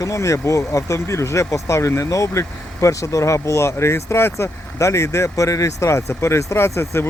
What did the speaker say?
Економія, бо автомобіль вже поставлений на облік. Перша дорога була реєстрація, далі йде перереєстрація. Перереєстрація — це.